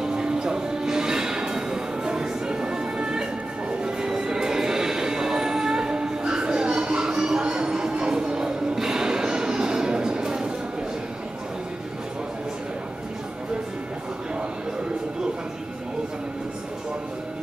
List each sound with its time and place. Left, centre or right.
0.0 s music: centre